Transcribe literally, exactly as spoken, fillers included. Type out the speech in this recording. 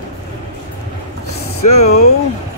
So,